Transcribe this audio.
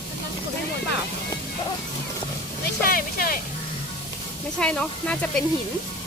ใช่หรือเปล่า ไม่ใช่ไม่ใช่ ไม่ใช่เนาะ น่าจะเป็นหิน